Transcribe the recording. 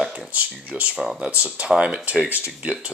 Seconds you just found. That's the time it takes to get to